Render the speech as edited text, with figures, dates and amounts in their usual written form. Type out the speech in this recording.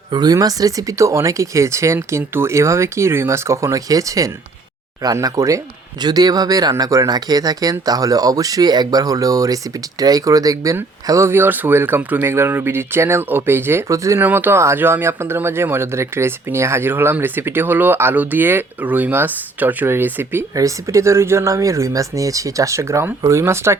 রুই মাছ রেসিপি তো অনেকে খেয়েছেন, কিন্তু এভাবে কি রুই মাছ কখনো খেয়েছেন রান্না করে? যদি এভাবে রান্না করে না খেয়ে থাকেন তাহলে অবশ্যই একবার হলেও রেসিপিটি ট্রাই করে দেখবেন। Hello viewers, welcome to Meghla Noor BD channel ও পেজে। প্রতিদিনের মতো আজও আমি আপনাদের মাঝে মজাদার একটি রেসিপি নিয়ে হাজির হলাম। রেসিপিটি হলো আলু দিয়ে রুই মাছ চচ্চড়ি রেসিপি। রেসিপিটি তৈরির জন্য আমি রুই মাছ নিয়েছি 400 গ্রাম। রুই মাছটা